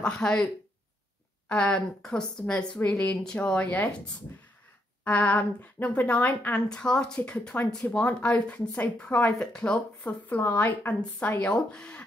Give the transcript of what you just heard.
I hope customers really enjoy it. Number 9, Antarctica 21 opens a private club for fly and sail.